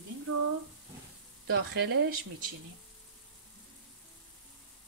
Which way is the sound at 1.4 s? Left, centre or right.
Right.